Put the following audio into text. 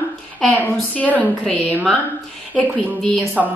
È un siero in crema e quindi insomma.